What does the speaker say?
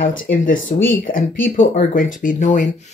Out in this week, and people are going to be knowing.